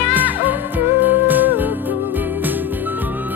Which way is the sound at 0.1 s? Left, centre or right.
Right.